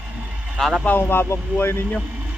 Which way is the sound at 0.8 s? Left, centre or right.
Left.